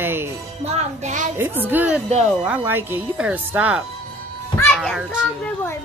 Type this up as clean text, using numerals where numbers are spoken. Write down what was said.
Mom, Dad. It's good though. I like it. You better stop. I just got my